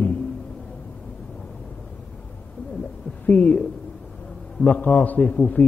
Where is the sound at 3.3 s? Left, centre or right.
Left.